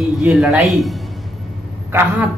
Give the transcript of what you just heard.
ये लड़ाई कहाँ